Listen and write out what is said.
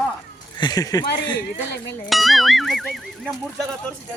ಕುಮಾರಿ ಇದೆಲ್ಲ ಮೇಲೆ. ಇನ್ನ ಮೂರ್ ಜಾಗ ತೋರಿಸಿದೆ.